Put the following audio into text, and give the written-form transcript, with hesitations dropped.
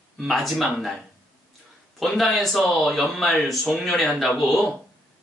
마지막 날 본당에서 연말 송년회 한다고.